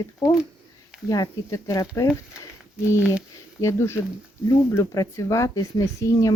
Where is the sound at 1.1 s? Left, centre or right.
Left.